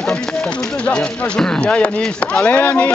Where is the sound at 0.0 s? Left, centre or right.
Centre.